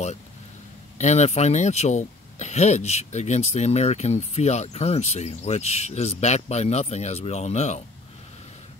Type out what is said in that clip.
And a financial hedge against the American fiat currency, which is backed by nothing, as we all know.